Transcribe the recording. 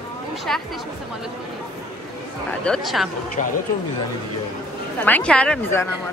اون شهدش مثل مال تو نیست. فدات شم. کره تو می‌زنی دیگه. من کره می‌زنم.